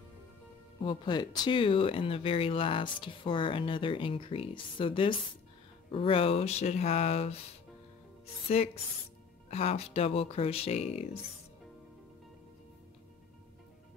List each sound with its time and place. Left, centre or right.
0.8 s speech: centre
9.5 s speech: left